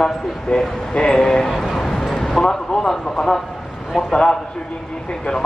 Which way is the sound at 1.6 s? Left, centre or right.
Centre.